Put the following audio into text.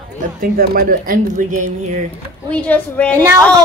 I think that might have ended the game here. We just ran it.